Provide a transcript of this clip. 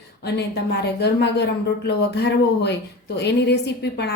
અને તમારે ગરમા ગરમ રોટલો વઘારવો હોય તો એની રેસીપી પણ.